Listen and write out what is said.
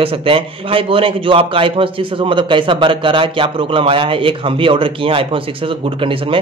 देख सकते हैं। भाई बोल रहे हैं कि जो आपका आईफोन 6s मतलब कैसा वर्क कर रहा है, क्या प्रॉब्लम आया है। एक हम भी ऑर्डर किए हैं iPhone 6s good condition में।